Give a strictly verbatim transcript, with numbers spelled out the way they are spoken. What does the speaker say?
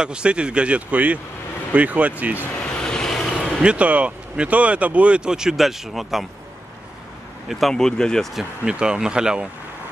Так встретить газетку и прихватить. Метро. Метро это будет вот чуть дальше, вот там. И там будут газетки метро на халяву.